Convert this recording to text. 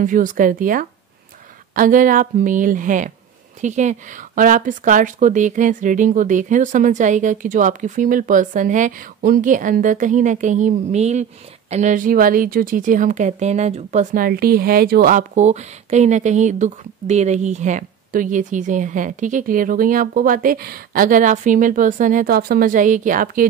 Confuse कर दिया। अगर आप मेल हैं, ठीक है, और आप इस कार्ड्स को देख रहे हैं, इस रीडिंग को देख रहे हैं, तो समझ जाइएगा कि जो आपकी फीमेल पर्सन है उनके अंदर कहीं ना कहीं मेल एनर्जी वाली जो चीज़ें हम कहते हैं ना, जो पर्सनालिटी है जो आपको कहीं ना कहीं दुख दे रही है, तो ये चीज़ें हैं, ठीक है। क्लियर हो गई हैं आपको बातें। अगर आप फीमेल पर्सन हैं तो आप समझ जाइए कि आपके